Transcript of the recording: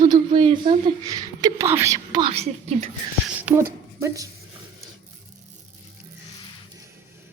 Буду вирізати. Ти бався, бався, кіт. От, бачиш.